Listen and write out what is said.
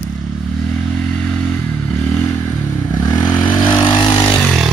(no speech)